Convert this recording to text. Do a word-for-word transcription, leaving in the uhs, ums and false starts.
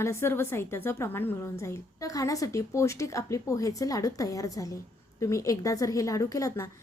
मला सर्व साहित्याचं प्रमाण मिळून जाईल. तर खाण्यासाठी पौष्टिक आपले पोह्याचे लाडू तयार झाले. तुम्ही एकदा जर हे लाडू केलात ना.